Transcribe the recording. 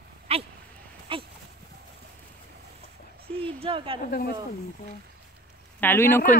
Ai, ai. Sì, giocano un po'. Lui non